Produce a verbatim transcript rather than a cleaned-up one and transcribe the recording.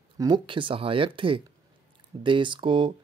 मुख्य सहायक थे। देश को।